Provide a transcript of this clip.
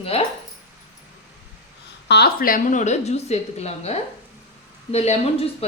Half லெமனோட juice சேர்த்துக்கலாங்க. இந்த lemon juice.